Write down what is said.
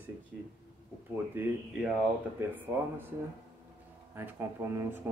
Esse aqui, o poder e a alta performance, né? A gente comprou uns.